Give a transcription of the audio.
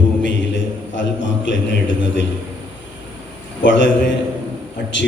ഭൂമിയിൽ ആത്മാക്കളെ നേടുന്നതിൽ വളരെ.